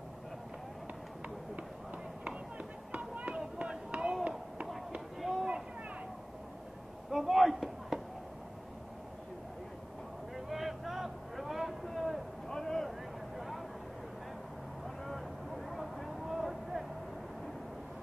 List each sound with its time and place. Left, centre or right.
2.2 s chop: right
5.2 s a sound: centre
7.1 s chop: centre
10.3 s vehicle: centre
12.4 s a sound: centre
15.0 s vehicle: centre